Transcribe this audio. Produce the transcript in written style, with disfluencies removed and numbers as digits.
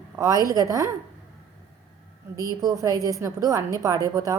Oil కదా, deep fry చేసినప్పుడు అన్నీ పాడైపోతూ.